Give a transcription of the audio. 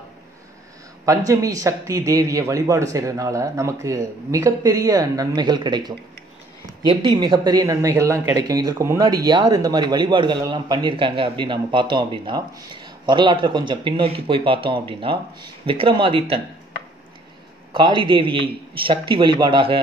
பஞ்சமி சக்தி தேவியை வழிபாடு செய்கிறதுனால நமக்கு மிகப்பெரிய நன்மைகள் கிடைக்கும். எப்படி மிகப்பெரிய நன்மைகள்லாம் கிடைக்கும், இதற்கு முன்னாடி யார் இந்த மாதிரி வழிபாடுகள் எல்லாம் பண்ணியிருக்காங்க அப்படின்னு நம்ம பார்த்தோம் அப்படின்னா, வரலாற்றை கொஞ்சம் பின்னோக்கி போய் பார்த்தோம் அப்படின்னா, விக்ரமாதித்தன் காளி தேவியை சக்தி வழிபாடாக